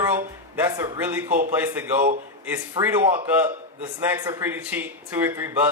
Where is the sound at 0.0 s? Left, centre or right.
Centre.